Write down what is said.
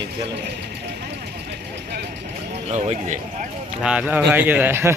9 વાગી જાય. હા, 9 વાગી જાય.